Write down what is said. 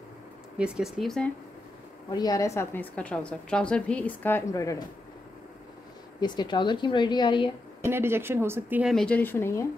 ये इसके स्लीव्स हैं और ये आ रहा है साथ में इसका ट्राउज़र। ट्राउज़र भी इसका एम्ब्रॉयडर्ड है। ये इसके ट्राउज़र की एम्ब्रॉयडरी आ रही है। इन्हें रिजेक्शन हो सकती है, मेजर इशू नहीं है।